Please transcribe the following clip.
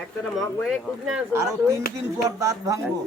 আরো 3 দিন পর দাঁত ভাঙবো।